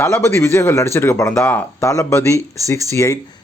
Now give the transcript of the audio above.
தளபதி விஜய்கள் நடிச்சிருக்க படம் தான் தளபதி 68.